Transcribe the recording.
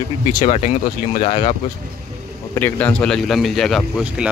बिल्कुल पीछे बैठेंगे तो असली मज़ा आएगा आपको इसमें। और ब्रेक डांस वाला झूला मिल जाएगा आपको। इसके अलावा।